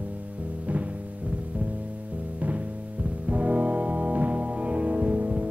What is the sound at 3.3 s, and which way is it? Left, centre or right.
Music, right.